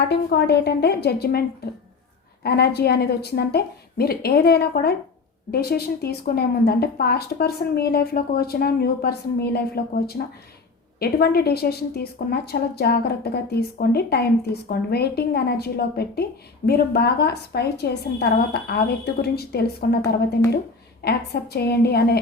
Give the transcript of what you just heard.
Starting card ఏంటంటే judgement energy అనేది వచ్చిందంటే మీరు ఏదైనా కూడా డెసిషన్ తీసుకునే ముందు, అంటే పాస్ట్ పర్సన్ మీ లైఫ్లోకి వచ్చినా, న్యూ పర్సన్ మీ లైఫ్లోకి వచ్చినా, ఎటువంటి డెసిషన్ తీసుకున్నా చాలా జాగ్రత్తగా తీసుకోండి, టైం తీసుకోండి. వెయిటింగ్ ఎనర్జీలో పెట్టి మీరు బాగా స్పై చేసిన తర్వాత, ఆ వ్యక్తి గురించి తెలుసుకున్న తర్వాత మీరు యాక్సెప్ట్ చేయండి అనే.